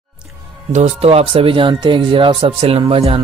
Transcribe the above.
दोस्तों, आप सभी जानते हैं कि जिराफ सबसे लंबा जानवर।